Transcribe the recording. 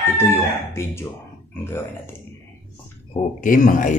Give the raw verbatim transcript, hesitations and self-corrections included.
Ito yung video ang gagawin natin. Okay mga idol.